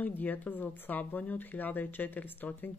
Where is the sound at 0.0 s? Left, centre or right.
Left.